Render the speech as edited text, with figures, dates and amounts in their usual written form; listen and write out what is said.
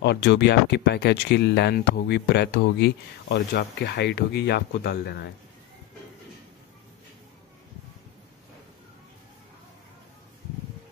और जो भी आपकी पैकेज की लेंथ होगी, ब्रेथ होगी और जो आपकी हाइट होगी, ये आपको डाल देना है।